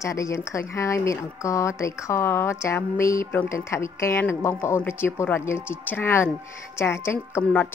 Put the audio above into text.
ចាដែលយើងឃើញហើយមានអង្ករត្រីខចាមីព្រមទាំងថវិកានិងបងប្អូនប្រជាពលរដ្ឋយើងជាច្រើនចាអញ្ចឹងកំណត់។